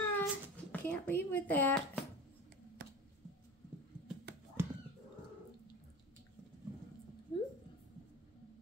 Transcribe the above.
You can't leave with that.